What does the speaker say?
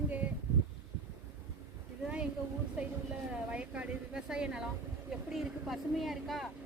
இதுதான் எங்கள் ஊர் சைடு உள்ள வயக்காடு, விவசாய நிலம். எப்படி இருக்குது? பசுமையாக இருக்கா?